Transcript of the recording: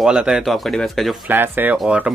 Call आता है तो आपका डिवाइस का जो फ्लैश है।